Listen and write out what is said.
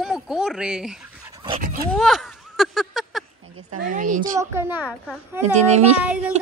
¿Cómo corre? ¡Wow! Aquí está mi Minchi. Ya tiene mi.